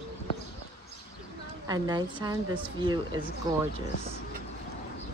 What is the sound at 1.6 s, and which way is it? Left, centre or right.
A woman's voice, centre.